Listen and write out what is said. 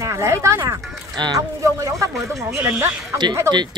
Nè, lễ tới nè. À. Ông vô ngay chỗ tháp 10 tôi ngồi gia đình đó, ông nhìn thấy tôi.